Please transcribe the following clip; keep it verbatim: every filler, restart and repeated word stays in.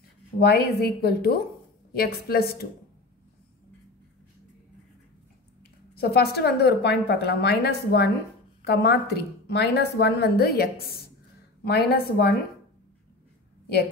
Y is equal to x plus two. So first வந்து ஒரு point பார்க்கலாம். Minus one comma three. Minus one வந்து X, minus one.